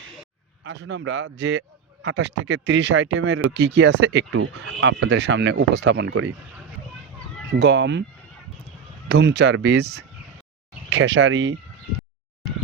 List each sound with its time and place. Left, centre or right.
0.6 s speech: right
7.6 s speech: right
9.0 s speech: right